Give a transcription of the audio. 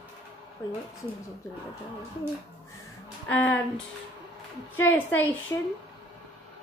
Wait, what? And J Station.